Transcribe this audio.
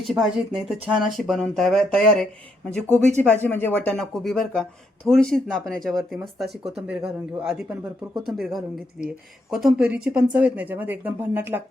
कोबीची भाजी नाही तर छान अशी बनवून तयार तयार आहे. म्हणजे कोबीची भाजी म्हणजे वाटाणा कोबी बरं का. थोडीशीच ना आपण याच्यावरती मस्त अशी कोथिंबीर घालून घेऊ. आधी पण भरपूर कोथिंबीर घालून घेतली आहे. कोथिंबीरीची पण चव येत नाही याच्यामध्ये, एकदम भन्नाट लागते.